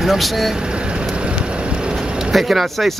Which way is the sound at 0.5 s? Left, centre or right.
Right.